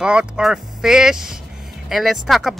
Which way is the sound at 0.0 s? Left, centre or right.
Centre.